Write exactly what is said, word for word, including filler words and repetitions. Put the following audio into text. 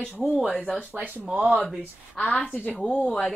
Ruas, aos flash mobs, a arte de rua.